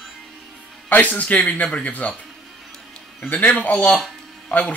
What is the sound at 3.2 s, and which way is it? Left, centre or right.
Speech, left.